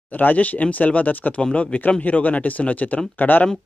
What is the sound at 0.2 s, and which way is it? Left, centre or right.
Speech, left.